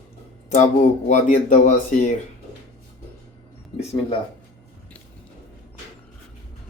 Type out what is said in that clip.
তাবুক, ওয়াদি দাওয়াসির। বিসমিল্লাহ।